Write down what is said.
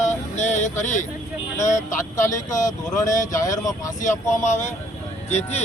ને એ કરી અને તાત્કાલિક ધોરણે જાહેરમાં ફાંસી આપવામાં આવે, જેથી.